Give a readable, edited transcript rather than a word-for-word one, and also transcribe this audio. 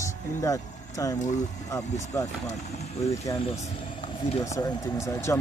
In that time we have this platform where we can just video certain things like.